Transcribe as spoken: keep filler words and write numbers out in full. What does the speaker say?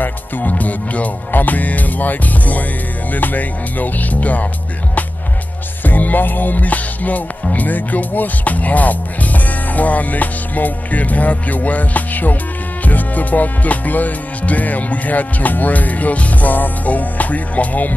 Back through the door. I'm in like Flynn and ain't no stopping. Seen my homie Snow, nigga was poppin'. Chronic smoking, have your ass choking. Just about to blaze, damn, we had to raise. Cause five oh creep, my homie.